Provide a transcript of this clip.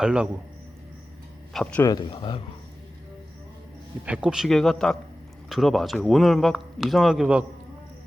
말라고 밥 줘야 돼요. 아유, 이 배꼽 시계가 딱 들어맞아요. 오늘 막 이상하게 막.